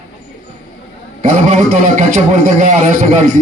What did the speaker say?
గత ప్రభుత్వంలో కక్షపూరితంగా రేషన్ కార్డులు.